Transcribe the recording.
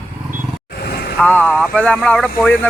അപ്പോൾ നമ്മൾ അവിടെ പോയി.